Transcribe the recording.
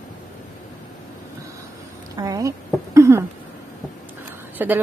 Alright. So,